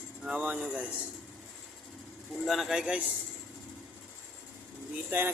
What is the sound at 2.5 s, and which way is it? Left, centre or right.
Speech, centre.